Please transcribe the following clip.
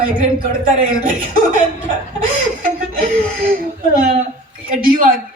Migraine ಕೊಡ್ತಾರೆ ಎಲ್ರಿಗೂ ಅಂತ. Do you?